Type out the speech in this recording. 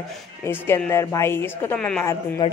इसके अंदर भाई, इसको तो मैं मार दूंगा।